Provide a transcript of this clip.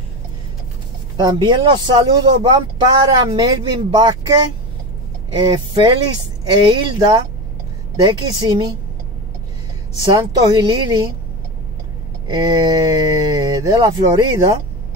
También los saludos van para Melvin Vázquez, Félix e Hilda de Kissimmee, Santos y Lili de la Florida.